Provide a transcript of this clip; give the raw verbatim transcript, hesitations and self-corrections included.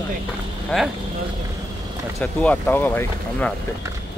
हैं? अच्छा तू आता होगा भाई, हम ना आते।